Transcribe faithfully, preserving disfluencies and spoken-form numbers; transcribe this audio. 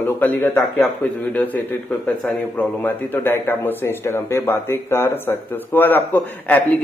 Follow कर लीजिएगा, ताकि आपको इस वीडियो से रिलेटेड कोई परेशानी प्रॉब्लम आती है तो डायरेक्ट आप मुझसे इंस्टाग्राम पे बातें कर सकते हो। उसके बाद आपको एप्लीकेशन।